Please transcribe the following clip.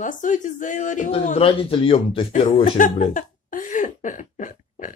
Голосуйте за Иллариона. Это родитель ёбнутый в первую очередь, блядь.